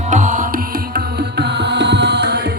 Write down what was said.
আমি তো তার।